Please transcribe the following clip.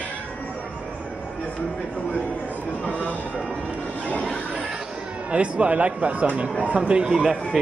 Now this is what I like about Sony, completely left field.